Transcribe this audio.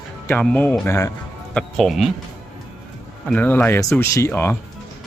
กาโมนะฮะ ตัดผม อันนั้นอะไรอะซูชิอ๋อ